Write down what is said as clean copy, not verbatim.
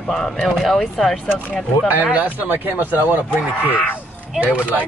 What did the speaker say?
Bomb, and we always tell ourselves we have to come back. And last time I came, I said I want to bring the kids. They would like.